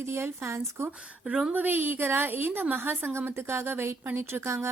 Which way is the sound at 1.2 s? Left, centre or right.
Centre.